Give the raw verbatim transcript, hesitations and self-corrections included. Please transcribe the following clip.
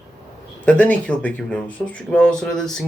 Neden iki yıl peki biliyor musunuz? Çünkü ben o sırada.